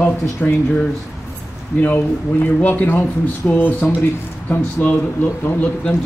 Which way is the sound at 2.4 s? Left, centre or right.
Left.